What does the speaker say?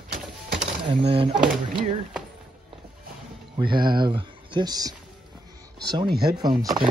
And then over here, we have this Sony headphones.